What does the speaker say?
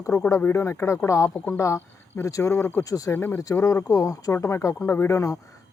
ఒక్కరు కూడా వీడియోని ఎక్కడా కూడా ఆపకుండా మీరు చివరి వరకు చూసేయండి. మీరు చివరి వరకు చూడటమే కాకుండా వీడియోను